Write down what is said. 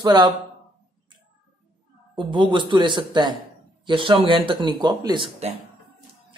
पर आप उपभोग वस्तु ले सकते हैं या श्रम गहन तकनीक को आप ले सकते हैं।